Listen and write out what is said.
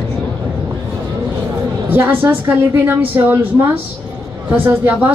Γεια σας, καλή δύναμη σε όλους μας. Θα σας διαβάσω.